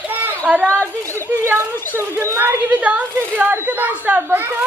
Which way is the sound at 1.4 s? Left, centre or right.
Right.